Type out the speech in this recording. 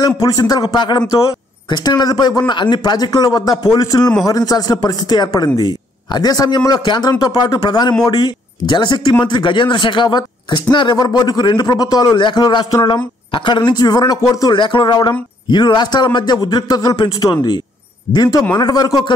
పులిచింతలకు పాకడంతో కృష్ణానదిపై ఉన్న అన్ని ప్రాజెక్టుల వద్ద పోలీసులను మోహరించాల్సిన పరిస్థితి ఏర్పడింది. అదే సమయంలో కేంద్రంతో పాటు ప్రధాని మోడీ, జలశక్తి మంత్రి గజేంద్ర షెకావత్ కృష్ణా రివర్ బోర్డుకు రెండు ప్రభుత్వాలు లేఖలు రాస్తుండడం, అక్కడి నుంచి వివరణ కోరుతూ లేఖలు రావడం ఇరు రాష్ట్రాల మధ్య ఉద్రిక్తతలు పెంచుతోంది. దీంతో మొన్నటి వరకు